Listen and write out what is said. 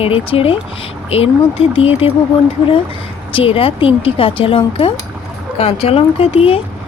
নেড়ে চেড়ে এর মধ্যে দিয়ে দেব বন্ধুরা চেরা 3টি কাঁচা লঙ্কা। কাঁচা লঙ্কা দিয়ে।